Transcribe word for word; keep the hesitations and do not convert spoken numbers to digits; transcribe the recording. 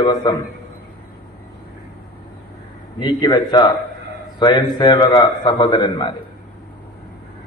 ദിവസം നീക്കിവെച്ച സ്വയംസേവക സഹോദരന്മാരെ.